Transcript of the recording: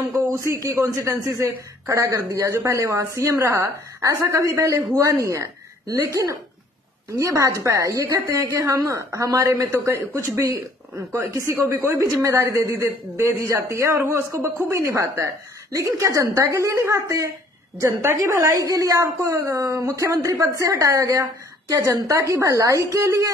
को उसी की कॉन्स्टिट्यूएंसी से खड़ा कर दिया जो पहले वहां सीएम रहा। ऐसा कभी पहले हुआ नहीं है। लेकिन ये भाजपा है, ये कहते हैं कि हम हमारे में तो कुछ भी, किसी को भी कोई भी जिम्मेदारी दे दी जाती है और वो उसको बखूबी निभाता है। लेकिन क्या जनता के लिए निभाते हैं? जनता की भलाई के लिए आपको मुख्यमंत्री पद से हटाया गया, क्या जनता की भलाई के लिए?